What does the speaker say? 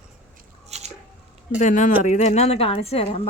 ഇതെന്നാന്നറിയോ? ഇതെന്നാന്ന് കാണിച്ചു തരാം.